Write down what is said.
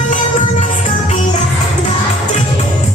Навскоки, раз, два, три.